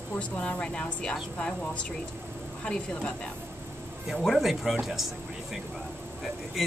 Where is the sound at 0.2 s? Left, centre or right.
Centre.